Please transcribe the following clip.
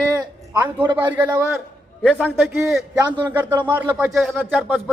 आम्ही थोडं बाहेर गेल्यावर हे सांगताय की त्या आंदोलनकर्त्याला मारलं पाहिजे, ह्याला 4-5.